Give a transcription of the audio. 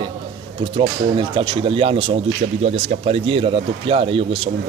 Purtroppo nel calcio italiano sono tutti abituati a scappare dietro, a raddoppiare, io questo non